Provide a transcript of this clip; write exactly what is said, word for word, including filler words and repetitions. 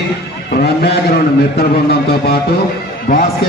Ramya ground మిత్ర బృందంతో పాటు బాస్కెట్.